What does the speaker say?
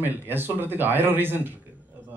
இல்லை. எஸ் சொல்கிறதுக்கு 1000 ரீசன் இருக்குது.